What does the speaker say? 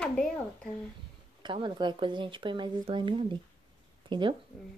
Caber outra. Calma, qualquer coisa a gente põe mais slime ali. Entendeu?